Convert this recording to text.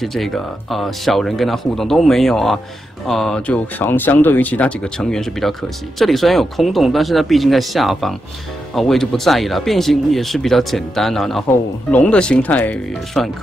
这个小人跟他互动都没有啊，就好像相对于其他几个成员是比较可惜。这里虽然有空洞，但是呢，毕竟在下方，啊，我也就不在意了。变形也是比较简单啊，然后龙的形态也算。